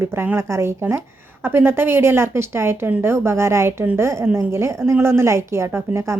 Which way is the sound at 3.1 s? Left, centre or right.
Right.